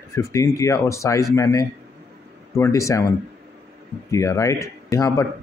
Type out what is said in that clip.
15 किया और साइज़ मैंने 27 किया, राइट। यहाँ पर।